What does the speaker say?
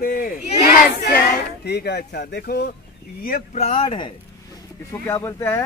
Yes sir. ठीक है, अच्छा देखो ये प्राण है, इसको क्या बोलते हैं?